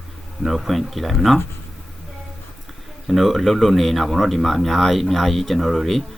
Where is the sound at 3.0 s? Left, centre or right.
Centre.